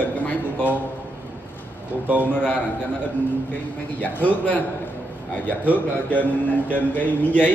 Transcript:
Cái máy photo nó ra là cho nó in cái mấy cái vạch thước đó, vạch thước ra trên cái miếng giấy.